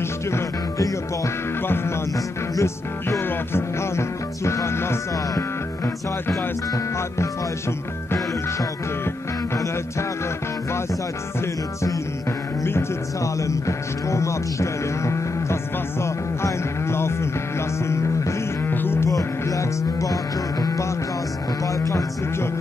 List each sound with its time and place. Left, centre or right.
0.3 s music: left
2.5 s music: left
8.1 s music: left
13.2 s music: left
19.0 s music: left